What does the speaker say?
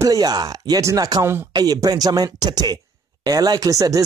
Player yɛde n'aka ho yɛ Benjamin Tete. Ɛyɛ likely sɛ this.